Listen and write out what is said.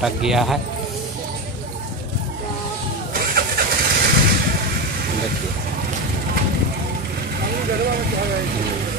लग गया है। देखिए।